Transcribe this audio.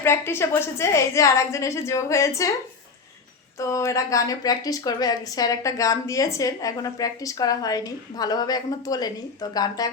প্র্যাকটিসে বসেছে, এই যে আর একজন এসে যোগ হয়েছে। তো এরা গানে প্র্যাকটিস করবে। স্যার একটা গান দিয়েছেন, এখনো প্র্যাকটিস করা হয়নি ভালোভাবে, এখনো তোলেনি। তো গানটা।